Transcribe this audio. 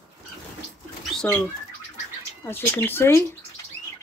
So, as you can see,